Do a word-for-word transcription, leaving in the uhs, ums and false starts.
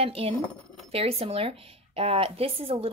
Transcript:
Them in, very similar. Uh, this is a little